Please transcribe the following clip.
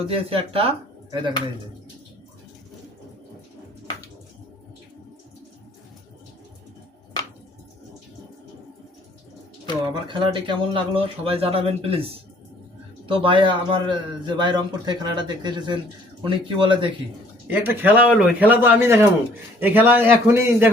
দিয়েছি একটা, এই দেখেন, এই যে। তো আমার খেলাটি কেমন লাগলো সবাই জানাবেন প্লিজ। তো ভাই, আমার যে ভাই রংপুর থেকে খেলাটা দেখতে এসেছেন, উনি কি বলে দেখি। এই একটা খেলা হলো, এই খেলা তো আমি দেখাবো, এই খেলা এখনই।